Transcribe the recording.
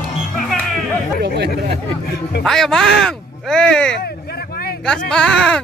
Ayo, Mang. Gas, Mang.